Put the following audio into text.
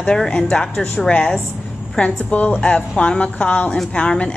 And Dr. Sherez, principal of Quantum Empowerment